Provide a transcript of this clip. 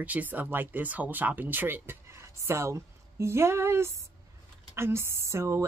Purchase of like this whole shopping trip. So yes, I'm so